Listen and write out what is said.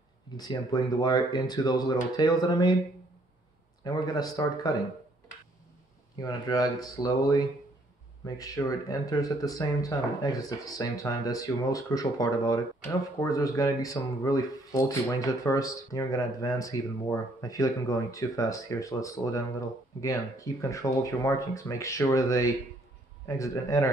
You can see I'm putting the wire into those little tails that I made, and we're gonna start cutting. You want to drag it slowly, make sure it enters at the same time and exits at the same time. That's your most crucial part about it. And of course, there's gonna be some really faulty wings at first. You're gonna advance even more. I feel like I'm going too fast here, so let's slow down a little. Again, keep control of your markings. Make sure they exit and enter.